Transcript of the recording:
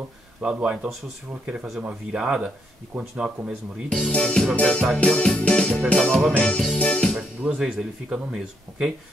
lado A. Então se você for querer fazer uma virada e continuar com o mesmo ritmo, você tem que apertar aqui, ó, e apertar novamente. Aperta duas vezes, ele fica no mesmo, ok?